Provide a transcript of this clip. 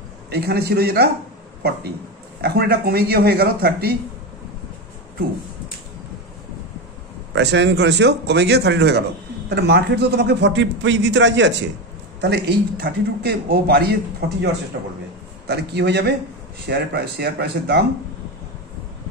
এইখানে ছিল যেটা 40, এখন এটা কমে গিয়ে হয়ে গেল 32। Price income ratio কমে গিয়ে 32 হয়ে গেল। তাহলে মার্কেট তো তোমাকে 40 দিতে রাজি আছে, তাহলে এই 32কে ও বাড়িয়ে 40 যাওয়ার চেষ্টা করবে। তাহলে কি হয়ে যাবে? শেয়ার প্রাইসের দাম।